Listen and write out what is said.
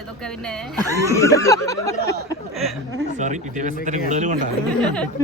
ഇതൊക്കെ പിന്നെ. സോറി, വിദ്യാഭ്യാസത്തിന് കൂടുതൽ കൊണ്ടാണ്.